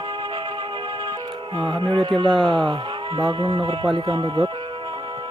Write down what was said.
हामीहरू यति बेला बागलुङ नगरपालिका अन्तर्गत।